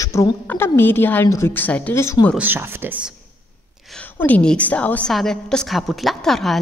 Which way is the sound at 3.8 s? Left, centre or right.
Centre.